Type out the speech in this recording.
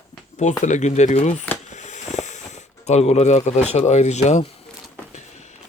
Postayla gönderiyoruz. Kargoları arkadaşlar ayrıca.